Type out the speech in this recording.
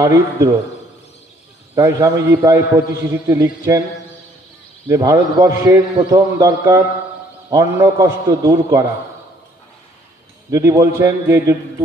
দারিদ্র। তাই স্বামীজি প্রায় 25 ইস্যুতে লিখছেন যে ভারতবর্ষের প্রথম দরকার অন্ন কষ্ট দূর করা। যদি বলছেন যে